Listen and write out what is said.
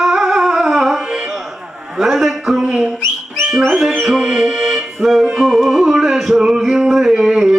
நடக்கும் நடக்கும் நான் கூட சொல்கின்றேன்.